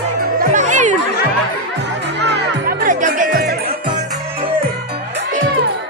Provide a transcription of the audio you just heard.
Apa dah joget kau?